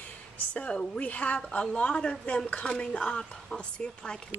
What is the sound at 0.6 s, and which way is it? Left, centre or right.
Speech, left.